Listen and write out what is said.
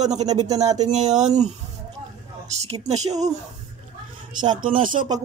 Nung kinabit na natin ngayon, sikip na siya oh. Sakto na. So pag